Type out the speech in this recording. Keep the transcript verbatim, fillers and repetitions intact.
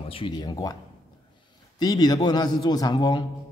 么去连贯。第一笔的部分它是做长锋。